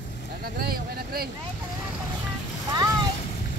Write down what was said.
Tara na, Gray. Okay na, Gray. Tara na, tara na. Bye!